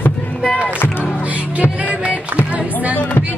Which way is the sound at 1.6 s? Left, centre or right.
Right.